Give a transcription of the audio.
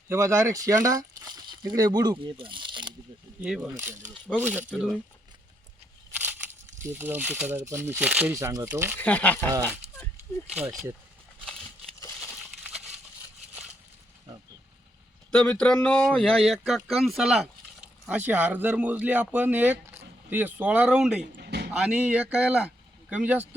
हे बघा, डायरेक्ट शेंडा इकडे बुडू. हे पहा. हे बघा. बघू शकता तुम्ही. ते जाऊन ते कदाचित, पण मी शेतकरी सांगतो. हा हा, हा. तर मित्रांनो, ह्या एका कणसाला अशी हार जर मोजली आपण एक, ते 16 राऊंड आहे आणि एका याला कमी जास्त.